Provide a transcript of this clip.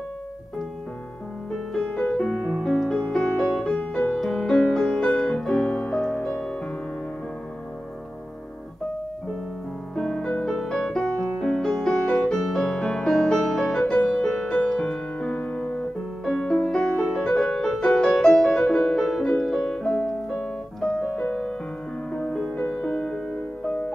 (no speech)